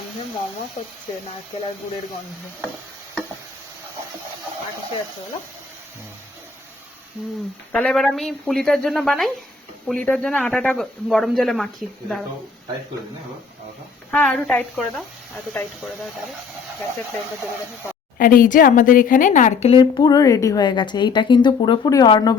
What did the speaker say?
গন্ধে মম করছে, নারকেল আর গুড়ের গন্ধে। আটা এসে যাচ্ছে বলো। তাহলে এবার আমি পুলিটার জন্য বানাই। পুলিটার জন্য আটাটা গরম জলে মাখি, দাঁড়াও। টাইট করে দিন এবার হালকা। হ্যাঁ, একটু টাইট করে দাও, একটু টাইট করে দাও। তাহলে গ্যাসের ফ্লেমটা জোরে রাখো। আর এই যে আমাদের এখানে নারকেলের পুরো রেডি হয়ে গেছে। এইটা কিন্তু পুরোপুরি অর্ণব।